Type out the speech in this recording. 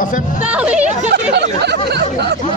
Está ali!